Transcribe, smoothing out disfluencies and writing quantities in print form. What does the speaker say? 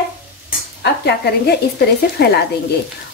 अब क्या करेंगे, इस तरह से फैला देंगे।